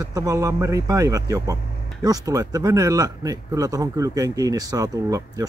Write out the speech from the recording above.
Tavallaan meripäivät jopa. Jos tulette veneellä, niin kyllä tuohon kylkeen kiinni saa tulla. Jos